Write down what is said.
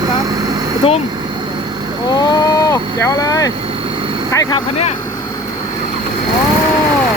ครับปทุม โอ้แจ๋วเลย ใครขับคันเนี้ย โอ้